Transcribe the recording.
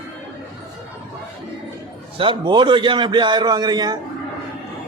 Sir, board வைக்காம எப்படி 1000 ரூபா வாங்குறீங்க?